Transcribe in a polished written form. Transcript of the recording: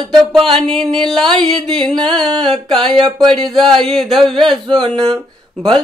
तो पाणी निलाई दिन, काय पडी जाई धव्य सोन. भल.